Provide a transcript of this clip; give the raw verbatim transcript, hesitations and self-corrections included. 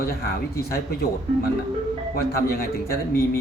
เราจะหาวิธีใช้ประโยชน์มันอะว่าทำยังไงถึงจะได้มีมี